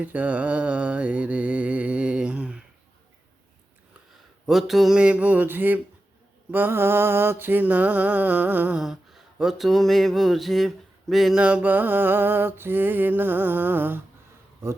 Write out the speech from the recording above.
যায় রে। ও তুমি বুঝি বাঁচি না, ও তুমি বুঝি বিনা বাঁচি না, ও।